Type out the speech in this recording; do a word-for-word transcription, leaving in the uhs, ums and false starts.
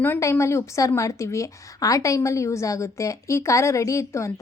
ಇನ್ನೊಂದು ಟೈಮಲ್ಲಿ ಉಪ್ಸಾರು ಮಾಡ್ತೀವಿ, ಆ ಟೈಮಲ್ಲಿ ಯೂಸ್ ಆಗುತ್ತೆ. ಈ ಖಾರ ರೆಡಿ ಇತ್ತು ಅಂತ.